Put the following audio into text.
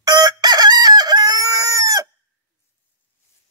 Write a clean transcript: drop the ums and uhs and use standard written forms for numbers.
(no speech)